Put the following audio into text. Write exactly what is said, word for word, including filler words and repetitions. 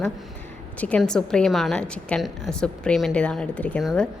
Chicken സുപ്രീമാണ്, chicken സുപ്രീമിന്റെ ഇതാണ് എടുത്തിരിക്കുന്നത്.